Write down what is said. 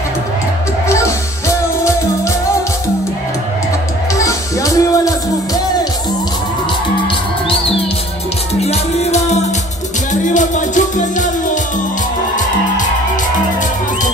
Y arriba las mujeres. Y arriba Pachuca Hidalgo.